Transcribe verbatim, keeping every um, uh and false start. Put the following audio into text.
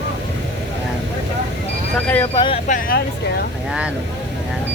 Ayan. Saan kayo? Pa, pa, alis kayo? Ayan. Ayan.